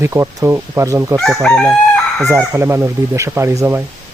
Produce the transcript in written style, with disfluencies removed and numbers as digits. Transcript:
অর্থ উপার্জন করতে পারে না, যার ফলে মানুষ বিদেশে পাড়ি জমায়।